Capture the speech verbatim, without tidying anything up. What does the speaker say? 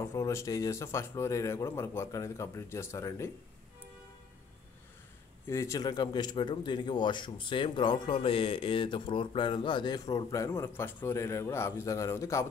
ఫ్లోర్లో స్టే చేస్తే first floor area కూడా మనకు వర్క్ అనేది కంప్లీట్ చేస్తారండి. ఇది children come guest bedroom. దీనికి washroom. Same ground ఫ్లోర్లో ఏదైతే ఫ్లోర్ ప్లాన్ ఉందో అదే ఫ్లోర్ ప్లాన్ మనకు first floor area కూడా ఆ విధంగానే ఉంది. కాకపోతే.